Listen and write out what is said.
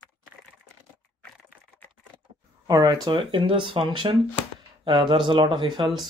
Alright, so in this function, there's a lot of if-else.